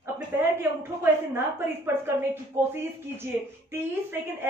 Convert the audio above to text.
अपने पैर के अंगूठों को ऐसे नाक पर स्पर्श करने की कोशिश कीजिए। 30 सेकंड।